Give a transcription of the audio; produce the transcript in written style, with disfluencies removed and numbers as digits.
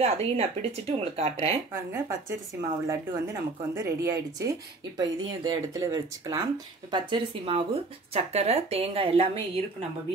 அதையும் நான் பிடிச்சிட்டு உங்களுக்கு காட்டுறேன். பாருங்க, பச்சரிசி மாவு லட்டு வந்து நமக்கு வந்து ரெடி ஆயிடுச்சு. இப்போ இதையும் இந்த இடத்துல வச்சுக்கலாம். பச்சரிசி மாவு, சர்க்கரை, தேங்காய் எல்லாமே இருக்கு நம்ம.